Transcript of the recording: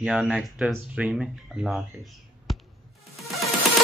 या next stream में। अल्लाह हाफिज़।